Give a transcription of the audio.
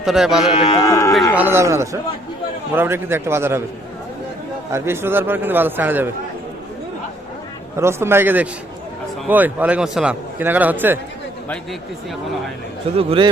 সপ্তাহটায় বাজার একটু খুব বেশি ভালো যাবে না দর্শক, মোটামুটি কিন্তু একটা বাজার হবে। আর 20 রোজার পর কিন্তু বাজার ছাড়া যাবে। রস্তম ভাইকে দেখছি। কই, ওয়ালাইকুম আসসালাম। কেনাকাটা হচ্ছে? ভাই দেখতেছি, এখনো হয় নাই। শুধু ঘুরে।